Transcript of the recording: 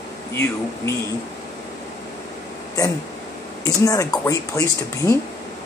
You, me, then isn't that a great place to be?